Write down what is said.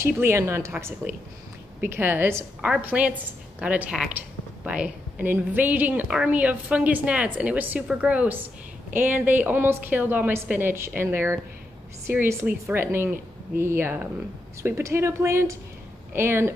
Cheaply and non-toxically, because our plants got attacked by an invading army of fungus gnats, and it was super gross, and they almost killed all my spinach, and they're seriously threatening the sweet potato plant and